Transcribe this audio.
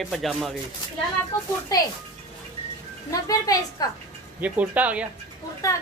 पजामा भी। फिलहाल आपको कुर्ते 90 रुपए इसका। ये कुर्ता आ गया। कुर्ता।